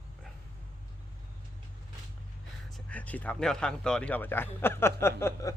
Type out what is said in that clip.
สิถามแนวทางต่อดีครับอาจารย์